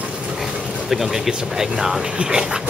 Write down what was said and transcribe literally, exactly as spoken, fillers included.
I think I'm gonna get some eggnog. Yeah.